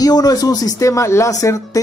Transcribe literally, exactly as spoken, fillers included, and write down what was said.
Y uno es un sistema láser T.